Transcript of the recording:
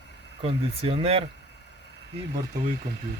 Кондиціонер і бортовий комп'ютер.